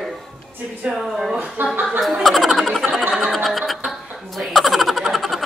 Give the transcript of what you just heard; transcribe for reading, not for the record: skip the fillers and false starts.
Tippy toe. Lazy.